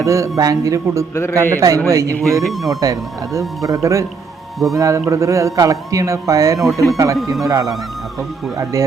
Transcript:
അത് ബാങ്കിൽ കൊടുക്കേണ്ട ടൈം കഴിഞ്ഞ് പോയൊരു നോട്ടായിരുന്നു. അത് ബ്രദർ ഗോപിനാഥൻ ബ്രദർ അത് കളക്ട് ചെയ്യണ, പഴയ നോട്ടുകൾ കളക്ട് ചെയ്യുന്ന ഒരാളാണ്. അപ്പം അദ്ദേഹം.